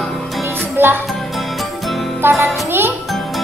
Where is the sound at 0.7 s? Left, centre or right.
Right.